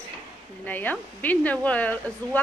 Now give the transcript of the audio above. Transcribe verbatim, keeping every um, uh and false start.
هنايا بين الزواق.